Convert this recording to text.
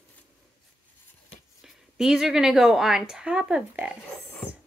These are going to go on top of this.